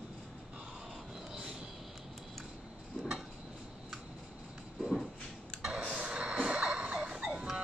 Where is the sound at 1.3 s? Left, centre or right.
Centre.